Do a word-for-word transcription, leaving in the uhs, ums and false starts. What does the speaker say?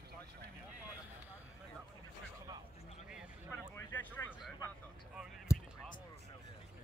Boys, yeah, straight.